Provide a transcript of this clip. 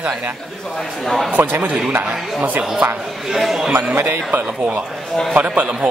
ใจนะ คนใช้มือถือดูหนังมันเสียบหูฟัง มันไม่ได้เปิดลำโพงหรอกเพราะถ้าเปิดลำโพง